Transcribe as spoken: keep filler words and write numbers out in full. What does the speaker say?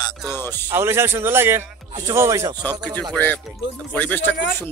তো আবুল সাহেব সুন্দর লাগে কিছু পাও ভাই সব। সবকিছুর পরে পরিবেশটা খুব সুন্দর।